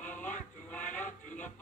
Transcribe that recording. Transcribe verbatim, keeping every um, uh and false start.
A lark to ride out to the